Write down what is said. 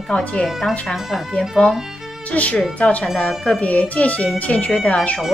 告诫当成耳边风，致使造成了个别戒行欠缺的所。